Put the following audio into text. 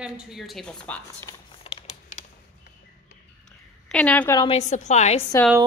Them to your table spot. Okay, now I've got all my supplies. So